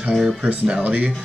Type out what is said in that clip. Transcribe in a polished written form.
Entire personality.